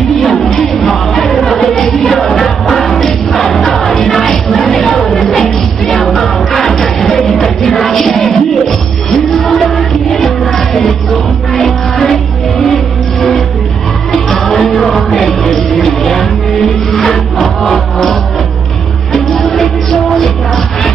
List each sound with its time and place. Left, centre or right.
0.2 s music: centre
5.3 s music: centre
5.9 s music: centre
10.2 s music: centre
14.3 s music: centre
19.1 s music: centre